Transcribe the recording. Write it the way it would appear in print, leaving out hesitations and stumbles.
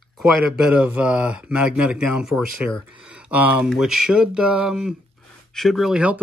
Quite a bit of magnetic downforce here, which should really help.